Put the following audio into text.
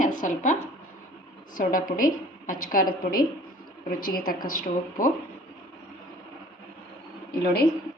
ಸ್ವಲ್ಪ ಸೋಡಾ ಪುಡಿ, ಅಚ್ಕಾರದ ಪುಡಿ, ರುಚಿಗೆ ತಕ್ಕಷ್ಟು ಉಪ್ಪು. ಇಲ್ಲಿ ನೋಡಿ.